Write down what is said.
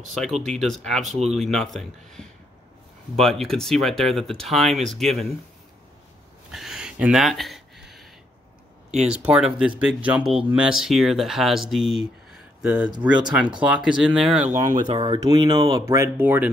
Cycled does absolutely nothing. But you can see right there that the time is given. And that is part of this big jumbled mess here that has the real-time clock is in there, along with our Arduino, a breadboard, and